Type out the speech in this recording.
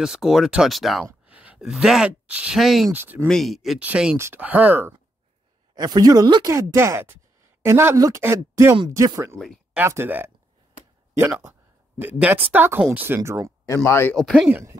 Just scored a touchdown. That changed me. It changed her. And for you to look at that and not look at them differently after that, you know, that's Stockholm Syndrome, in my opinion.